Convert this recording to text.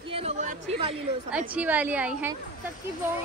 ये लो, अच्छी वाली लो, अच्छी वाली आई है सबकी।